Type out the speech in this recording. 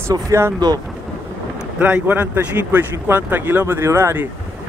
Soffiando tra i 45 e i 50 km orari.